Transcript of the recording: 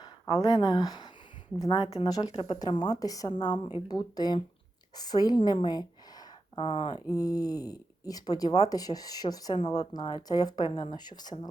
Але, знаєте, на жаль, треба триматися нам і бути сильними, і сподіватися, що все наладнається. Я впевнена, що все наладнається.